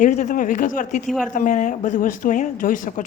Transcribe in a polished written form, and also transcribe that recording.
એવી રીતે તમે વિગતવાર તિથિવાર તમે બધી વસ્તુ અહીંયા જોઈ શકો છો.